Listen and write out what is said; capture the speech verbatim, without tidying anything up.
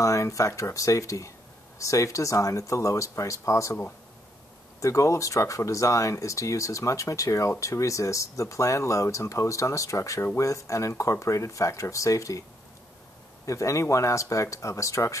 Factor of safety. Safe design at the lowest price possible. The goal of structural design is to use as much material to resist the planned loads imposed on a structure with an incorporated factor of safety. If any one aspect of a structure